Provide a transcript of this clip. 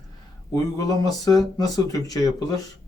Uygulaması nasıl Türkçe yapılır?